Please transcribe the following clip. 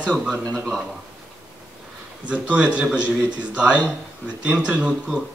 Se obrne na glavo. Zato je treba živeti zdaj, v tem trenutku.